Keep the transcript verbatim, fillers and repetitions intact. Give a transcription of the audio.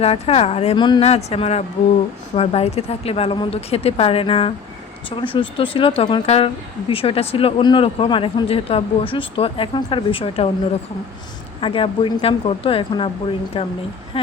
রাখা। আর এমন না যে আমার আব্বু আমার বাড়িতে থাকলে ভালো মন্দ খেতে পারে না। যখন সুস্থ ছিল তখনকার বিষয়টা ছিল অন্যরকম, আর এখন যেহেতু আব্বু অসুস্থ এখনকার বিষয়টা অন্যরকম। আগে আব্বু ইনকাম করতো, এখন আব্বুর ইনকাম নেই। হ্যাঁ।